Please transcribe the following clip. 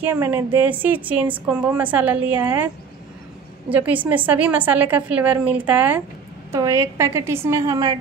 मैंने देसी Ching's combo मसाला लिया है, जो कि इसमें सभी मसाले का फ्लेवर मिलता है। तो एक पैकेट इसमें हम ऐड।